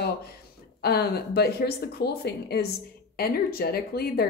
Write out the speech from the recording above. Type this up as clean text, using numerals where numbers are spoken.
But here's the cool thing is energetically,